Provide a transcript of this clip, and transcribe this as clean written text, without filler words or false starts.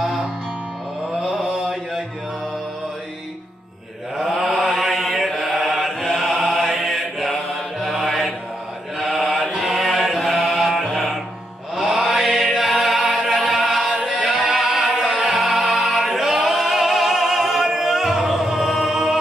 Ay ay ay.